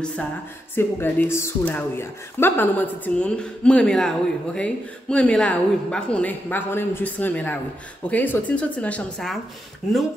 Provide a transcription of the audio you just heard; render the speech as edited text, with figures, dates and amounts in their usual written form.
Sa, se pou gade sou lari a. M pap ba nou manti timoun, m renmen lari, ok? M renmen lari, m pa konnen, m pa konnen, m jis renmen lari. Ok, so si n soti nan chanm sa, nou.